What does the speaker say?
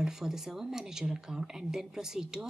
For the Server Manager account and then proceed to